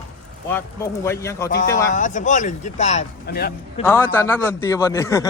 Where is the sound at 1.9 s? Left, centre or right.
Left.